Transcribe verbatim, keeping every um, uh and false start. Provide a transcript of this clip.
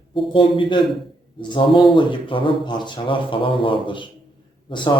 Bu kombide zamanla yıpranan parçalar falan vardır. Mesela.